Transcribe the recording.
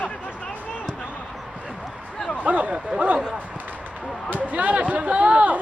바로 바로. 지하라 셨어.